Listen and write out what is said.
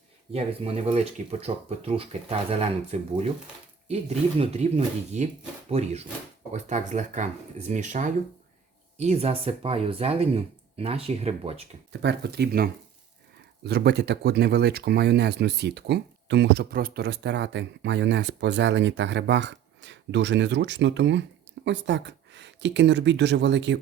Я візьму невеличкий пучок петрушки та зелену цибулю і дрібно-дрібно її поріжу. Ось так злегка змішаю і засипаю зеленню наші грибочки. Тепер потрібно зробити таку невеличку майонезну сітку, тому що просто розтирати майонез по зелені та грибах дуже незручно, тому ось так. Тільки не робіть дуже великі.